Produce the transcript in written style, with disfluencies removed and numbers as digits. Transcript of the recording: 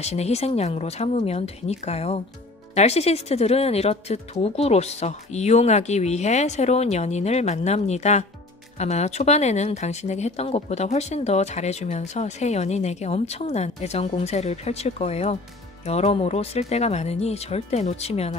자신의 희생양으로 삼으면 되니까요. 나르시시스트들은 이렇듯 도구로서 이용하기 위해 새로운 연인을 만납니다. 아마 초반에는 당신에게 했던 것보다 훨씬 더 잘해주면서 새 연인에게 엄청난 애정 공세를 펼칠 거예요. 여러모로 쓸 데가 많으니 절대 놓치면